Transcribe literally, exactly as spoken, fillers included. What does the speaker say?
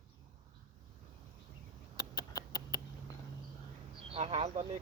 อาหารตอนนี้